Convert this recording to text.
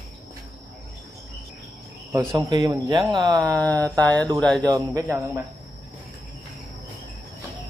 Rồi xong khi mình dán tay đuôi đây cho mình bếp nhau nha các bạn.